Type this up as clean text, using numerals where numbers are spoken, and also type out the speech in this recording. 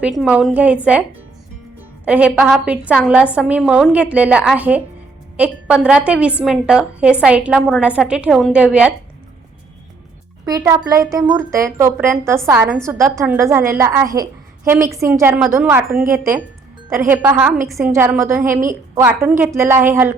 पीठ मळून घ्यायचं आहे. तर हे पहा, पीठ चांगलं असं मी मळून घेतलेलं आहे. एक 15 ते 20 मिनटं हे साईडला मुरण्यासाठी ठेवून देऊयात. पीठ आपलं इथे मुरते तोपर्यंत सारणसुद्धा थंड झालेलं आहे. हे मिक्सिंग जारमधून वाटून घेते. तर हे पहा, मिक्सिंग जारमधून हे मी वाटून घेतलेलं आहे. हलकं.